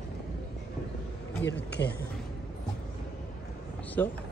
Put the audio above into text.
ये रखे हैं। सो।